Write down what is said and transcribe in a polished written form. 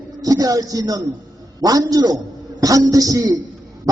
기대할 수 있는 완주로 반드시.